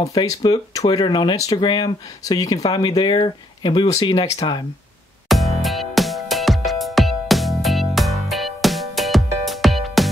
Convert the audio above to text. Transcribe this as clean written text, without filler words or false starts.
On Facebook, Twitter, and on Instagram, so you can find me there, and we will see you next time.